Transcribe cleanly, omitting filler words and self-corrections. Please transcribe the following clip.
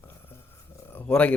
ಹೊರಗೆ.